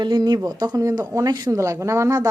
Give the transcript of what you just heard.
নিব তখন কিন্তু অনেক সুন্দর লাগবে না মানহা?